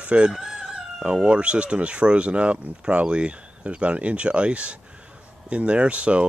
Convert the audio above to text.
Fed water system is frozen up, and probably there's about an inch of ice in there, so